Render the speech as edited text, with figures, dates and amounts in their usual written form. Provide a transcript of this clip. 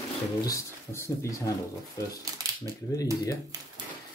So we'll snip these handles off first, just make it a bit easier.